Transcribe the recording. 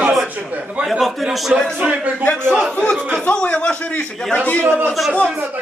Я повторю ще раз. Якщо суд скасовує ваше рішення, ви дієте по закону.